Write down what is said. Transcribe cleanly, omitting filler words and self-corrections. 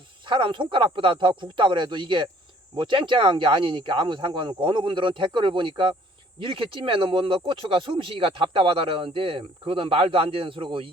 사람 손가락보다 더 굵다 그래도 이게 뭐 쨍쨍한 게 아니니까 아무 상관없고, 어느 분들은 댓글을 보니까 이렇게 찌면은 뭐 고추가 숨쉬기가 답답하다 그러는데 그거는 말도 안 되는 소리고.